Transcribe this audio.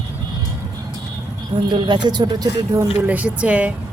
ধুন্দুল গাছে ছোট ছোট ধুন্দুল এসেছে।